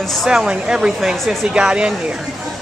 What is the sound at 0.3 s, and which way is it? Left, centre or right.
Speech, centre.